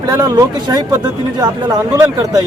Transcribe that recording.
आपल्याला लोकशाही पद्धतीने जे आपल्याला आंदोलन करता येईल.